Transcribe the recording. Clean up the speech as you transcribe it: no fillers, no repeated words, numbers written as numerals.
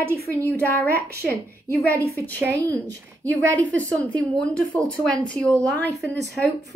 Ready for a new direction. You're ready for change. You're ready for something wonderful to enter your life, and there's hope.